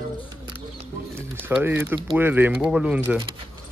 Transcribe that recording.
Sir ये तो पूरे रेनबो बलून्स है।